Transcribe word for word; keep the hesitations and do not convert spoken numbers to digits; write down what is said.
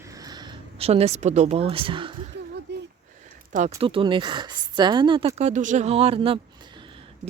Що не сподобалося. Так, тут у них сцена така дуже гарна.